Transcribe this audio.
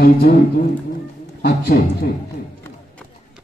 Akshay.